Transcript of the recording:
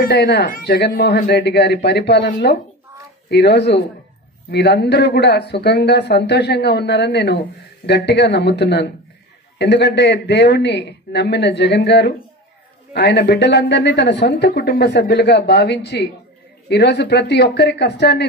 అయిన జగన్మోహన్ రెడ్డి గారి పరిపాలనలో ఈరోజు మీరందరూ కూడా సుఖంగా సంతోషంగా ఉన్నారని నేను గట్టిగా నమ్ముతున్నాను. ఎందుకంటే దేవుణ్ణి నమ్మిన జగన్ గారు ఆయన బిడ్డలందరినీ తన సొంత కుటుంబ సభ్యులుగా భావించి ఈరోజు ప్రతి ఒక్కరి కష్టాన్ని